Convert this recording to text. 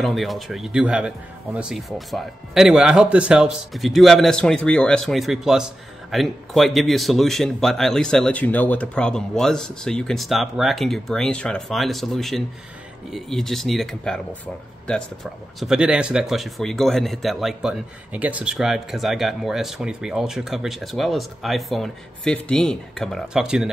On the Ultra, you do have it on the Z Fold 5. Anyway, I hope this helps. If you do have an S23 or S23 Plus, I didn't quite give you a solution, but at least I let you know what the problem was so you can stop racking your brains trying to find a solution. You just need a compatible phone. That's the problem. So if I did answer that question for you, go ahead and hit that like button and get subscribed because I got more S23 Ultra coverage as well as iPhone 15 coming up. Talk to you in the next.